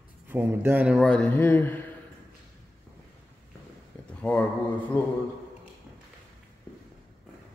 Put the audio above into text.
Formal dining right in here. Got the hardwood floors.